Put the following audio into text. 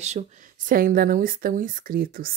Se ainda não estão inscritos.